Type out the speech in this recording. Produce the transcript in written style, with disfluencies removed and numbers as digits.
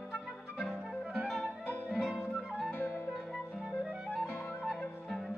(no speech)